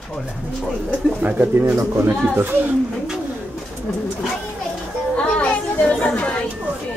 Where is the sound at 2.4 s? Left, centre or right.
Right.